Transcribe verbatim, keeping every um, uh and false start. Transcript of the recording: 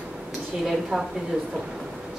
Şeylerini takip ediyoruz tabii.